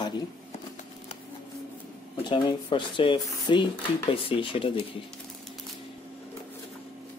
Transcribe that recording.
ভারী। আচ্ছা, আমি ফার্স্টে ফ্রি কি পাইছি সেটা দেখি।